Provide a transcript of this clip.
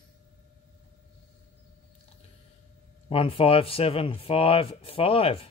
15755.